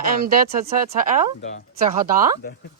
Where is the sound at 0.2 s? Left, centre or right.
Right.